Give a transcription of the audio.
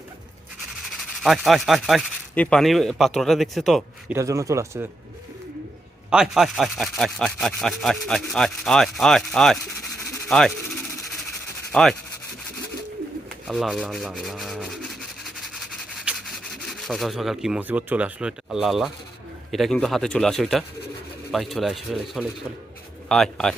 আয় আয় আয় আয়, এই পানির পাত্রটা দেখছে তো, এটার জন্য চলে আসছে। আয় আয় আয় আয় আয় আয় আয় আয় আয় আয় আয় আয় আয় আয় আয়। আল্লাহ আল্লাহ আল্লাহ আল্লাহ, সকাল সকাল কি মুসিবত চলে আসলো এটা। আল্লাহ আল্লাহ, এটা কিন্তু হাতে চলে আসে, এটা ভাই চলে আসে, চলে চলে চলে, আয় আয়।